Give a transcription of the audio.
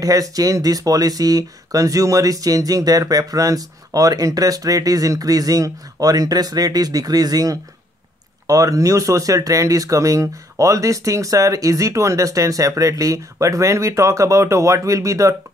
Has changed this policy, consumer is changing their preference, or interest rate is increasing or interest rate is decreasing, or new social trend is coming. All these things are easy to understand separately, but when we talk about what will be the